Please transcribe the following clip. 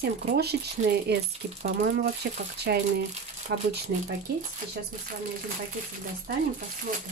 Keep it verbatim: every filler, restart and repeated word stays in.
Крошечные эски, по-моему, вообще как чайные обычные пакетики. Сейчас мы с вами один пакетик достанем, посмотрим.